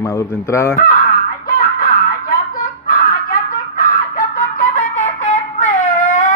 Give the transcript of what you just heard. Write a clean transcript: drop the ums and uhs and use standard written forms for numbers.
Quemador de entrada. ¡Cállate, cállate, cállate, que me desespero!